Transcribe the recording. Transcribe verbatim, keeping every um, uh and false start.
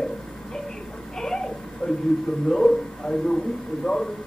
I get some eggs. I get some milk. I go wheat for dollars.